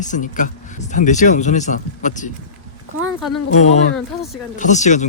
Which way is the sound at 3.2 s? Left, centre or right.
Centre.